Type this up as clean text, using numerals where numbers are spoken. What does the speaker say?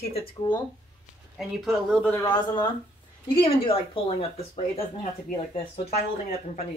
Teeth at school, and you put a little bit of rosin on. You can even do it like pulling up this way. It doesn't have to be like this. So try holding it up in front of you.